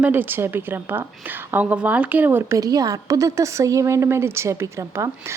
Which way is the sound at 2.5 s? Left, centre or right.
Right.